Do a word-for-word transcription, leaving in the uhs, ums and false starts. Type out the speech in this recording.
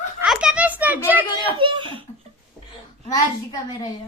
Arkadaşlar, çok iyi. Ver şu kamerayı.